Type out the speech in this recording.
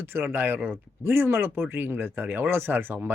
22,000 video மேலே போட்டிருக்கீங்களே sir, எவ்வளோ sir?